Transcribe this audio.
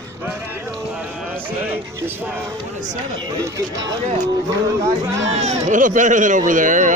A little better than over there.